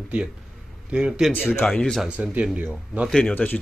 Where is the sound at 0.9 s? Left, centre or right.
Right.